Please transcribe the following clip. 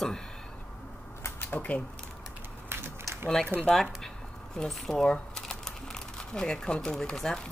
Okay. When I come back from the store, I gotta come through because I have to.